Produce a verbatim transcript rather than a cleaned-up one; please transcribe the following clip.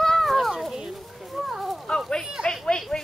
Watch your hand, don't cut it. Oh, wait, wait, wait, wait.